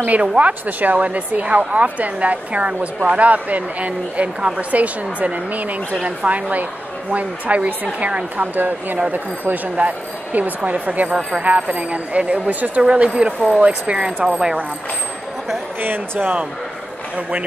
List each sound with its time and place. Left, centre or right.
0.0 s speech: right
8.4 s speech: right
12.8 s speech: centre
14.2 s speech: centre
15.8 s speech: right